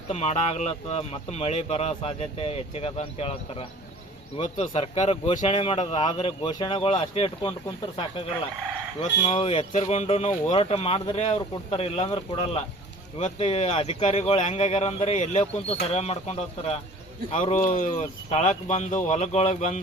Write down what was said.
ಮಾಡ ಆಗ್ಲತ್ತ ಮತ್ತು ಮಳೆ ಬರೋ ಸಾಧ್ಯತೆ ಹೆಚ್ಚಿಗದ ಅಂತ ಹೇಳತ್ತಾರ. ಇವತ್ತು ಸರ್ಕಾರ ಘೋಷಣೆ ಮಾಡೋದು, ಆದರೆ ಘೋಷಣೆಗಳು ಅಷ್ಟೇ ಇಟ್ಕೊಂಡು ಕುಂತ್ರೆ ಸಾಕಾಗಲ್ಲ. ಇವತ್ತು ನಾವು ಎಚ್ಚರಗೊಂಡು ನಾವು ಹೋರಾಟ ಮಾಡಿದ್ರೆ ಅವ್ರು ಕೊಡ್ತಾರೆ, ಇಲ್ಲಾಂದ್ರೆ ಕೊಡಲ್ಲ. ಇವತ್ತು ಅಧಿಕಾರಿಗಳು ಹೆಂಗಾಗ್ಯಾರ ಅಂದ್ರೆ ಎಲ್ಲೇ ಕುಂತು ಸರ್ವೆ ಮಾಡ್ಕೊಂಡು ಹೋಗ್ತಾರೆ. ಅವರು ಸ್ಥಳಕ್ಕೆ ಬಂದು ಹೊಲಗಳಿಗೆ ಬಂದು.